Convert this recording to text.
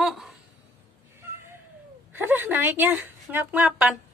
Aduh, naiknya ngap-ngapan.